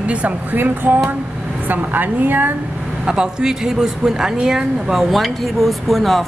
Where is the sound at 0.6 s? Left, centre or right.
Right.